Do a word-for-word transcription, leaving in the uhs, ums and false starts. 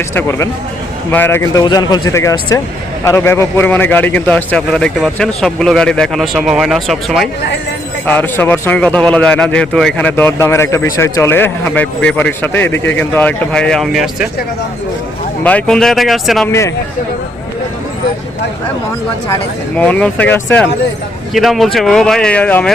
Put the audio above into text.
চেষ্টা করবেন। ভাইরা কিন্তু উজান খলসি থেকে আসছে। আরও ব্যাপক পরিমাণে গাড়ি কিন্তু আসছে, আপনারা দেখতে পাচ্ছেন। সবগুলো গাড়ি দেখানো সম্ভব হয় না সব সময়, আর সবার সঙ্গে কথা বলা যায় না, যেহেতু এখানে দরদামের একটা বিষয় চলে ব্যাপারীর সাথে। এদিকে কিন্তু আরেকটা ভাই আম নিয়ে আসছে। ভাই, কোন জায়গা থেকে আসছেন আপনি? মোহনগঞ্জ ছাড়ে। মোহনগঞ্জ থেকে আসছেন। কি দাম বলছে ও ভাই এই আমের?